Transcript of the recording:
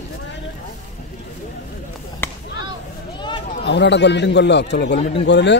আমরা একটা গোল মিটিং করলাম, চলো গোল মিটিং করলে।